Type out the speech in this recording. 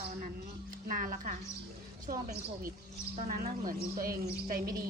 ตอนนั้นนานแล้วค่ะ ช่วงเป็นโควิด ตอนนั้นน่ะเหมือนตัวเองใจไม่ดี